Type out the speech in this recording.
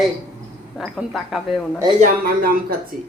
এখন তাকাবেও না। এই যে আমি আম খাচ্ছি।